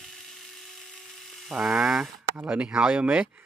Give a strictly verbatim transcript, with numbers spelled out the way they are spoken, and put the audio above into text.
បាទឥឡូវនេះហើយមេ។